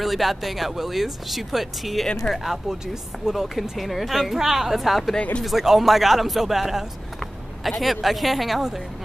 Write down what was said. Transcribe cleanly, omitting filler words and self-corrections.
Really bad thing at Willie's. She put tea in her apple juice little container thing. I'm proud. That's happening, and she was like, "Oh my god, I'm so badass." I can't hang out with her anymore.